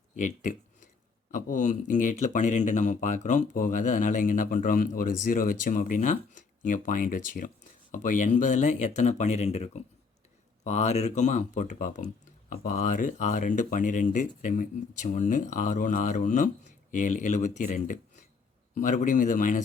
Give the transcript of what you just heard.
8. அப்போது இங்கே 8ல் 12 நம்ம பார்க்குறோம், போகாது. அதனால் இங்கே என்ன பண்ணுறோம், ஒரு 0 வச்சோம் அப்படின்னா இங்கே பாயிண்ட் வச்சுக்கிறோம். அப்போ 80ல் எத்தனை 12 இருக்கும்? இப்போ 6 இருக்குமா? போட்டு பார்ப்போம். அப்போ 6 6 2 12, மிச்சம் 1, 6 1 6 1 7, 72. மறுபடியும் இதை மைனஸ்.